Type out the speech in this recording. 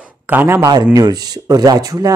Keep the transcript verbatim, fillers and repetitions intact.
Kanabar news, Rajula.